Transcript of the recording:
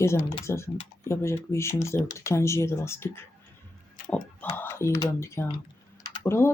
Gezemedik zaten. Yapacak bir işimiz de yoktu. Kenji'ye de bastık. Hoppa, iyi döndük ha. Buralar.